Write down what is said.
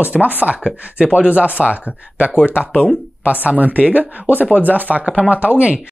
Você tem uma faca. Você pode usar a faca para cortar pão, passar manteiga, ou você pode usar a faca para matar alguém.